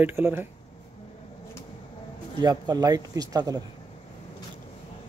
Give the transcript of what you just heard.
White colour है, ये आपका लाइट पिस्ता कलर है।